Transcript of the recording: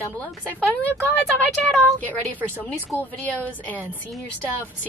Down below because I finally have comments on my channel. Get ready for so many school videos and senior stuff.